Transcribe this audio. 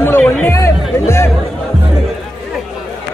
1, 2.